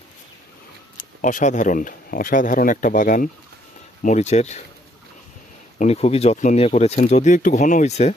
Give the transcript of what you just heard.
অসাধারণ অসাধারণ একটা বাগান মরিচের। উনি খুবই যত্ন নিয়ে করেছেন, যদিও একটু ঘন হয়েছে।